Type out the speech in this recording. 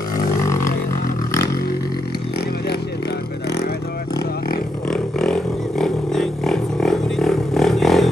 Yeah, I get that. Yeah, man, that shit done, brother. Right now, it's